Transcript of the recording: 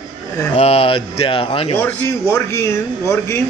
Años. Working, working, working.